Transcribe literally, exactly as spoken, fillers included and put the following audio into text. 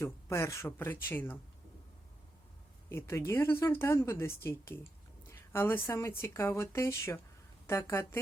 Першу причину. І тоді результат буде стійкий. Але саме цікаво те, що така.